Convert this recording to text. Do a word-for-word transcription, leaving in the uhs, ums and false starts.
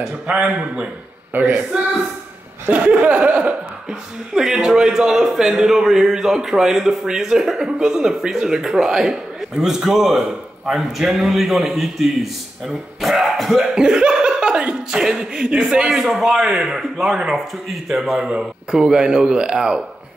Japan would win. Okay. Look at Droid's all offended over here. He's all crying in the freezer. Who goes in the freezer to cry? It was good. I'm genuinely gonna eat these. And you, you say if I you survive long enough to eat them, I will. Cool Guy Nogla out.